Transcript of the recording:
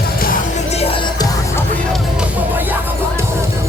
Hindi halata. Ang hirap ng magpabaya kapag.